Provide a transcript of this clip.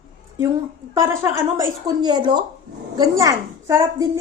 Yung para siyang ano, mais con yelo. Ganyan. Sarap din.